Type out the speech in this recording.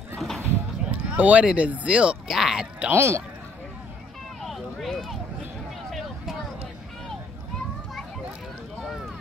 40 to zip. God darn.